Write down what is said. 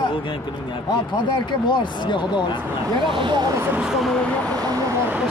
Tug'ilgan kunimga. Ha, подарка bor sizga, xudo xohlasa. Yana xudo xohlasa biz tomonlarga, Qo'qonga borib.